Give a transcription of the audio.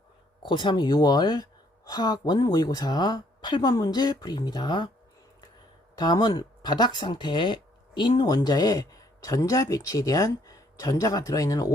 고3 6월 화학 원 모의고사 8번 문제 풀이입니다. 다음은 바닥 상태인 원자의 전자 배치에 대한 전자가 들어있는